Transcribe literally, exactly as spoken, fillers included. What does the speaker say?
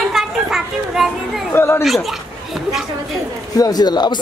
लडिन्छ। सिधा सिधा ल अब।